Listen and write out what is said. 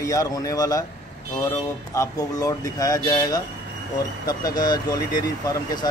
तैयार होने वाला है और आपको लॉट दिखाया जाएगा। और तब तक jolly dairy farm के साथ।